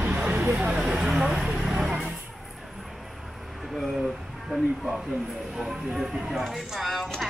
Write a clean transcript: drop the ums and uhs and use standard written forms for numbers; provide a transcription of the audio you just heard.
这个跟你保证的，我绝对不交。